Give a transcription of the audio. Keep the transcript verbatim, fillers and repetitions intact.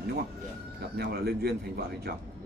Đúng không? Gặp nhau là lên duyên thành vợ thành chồng.